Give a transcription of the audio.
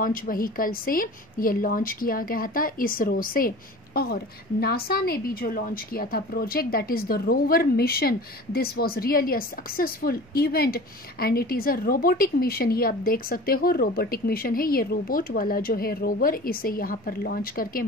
Launch vehicle से ये launch किया गया था इसरो से। और नासा ने भी जो लॉन्च किया था project, that is the rover mission, this was really a successful event and it is a robotic mission. ये आप देख सकते हो रोबोटिक मिशन है, ये रोबोट वाला जो है रोवर, इसे यहाँ पर लॉन्च करके।